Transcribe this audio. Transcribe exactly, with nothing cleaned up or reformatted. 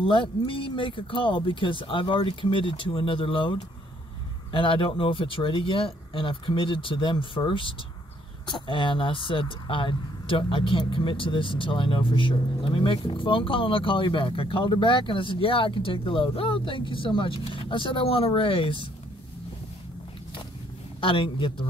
Let me make a call because I've already committed to another load, and I don't know if it's ready yet, and I've committed to them first. And I said, I don't, I can't commit to this until I know for sure. Let me make a phone call and I'll call you back. I called her back and I said, yeah, I can take the load. Oh, thank you so much. I said, I want a raise. I didn't get the